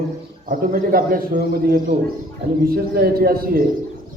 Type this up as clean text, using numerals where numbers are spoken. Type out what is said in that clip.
Automatic आपल्या सेवेमध्ये येतो. आणि विशेषतः याची अशी आहे.